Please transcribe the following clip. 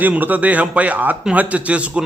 మృతదేహంపై ఆత్మహత్య చేసుకున్న.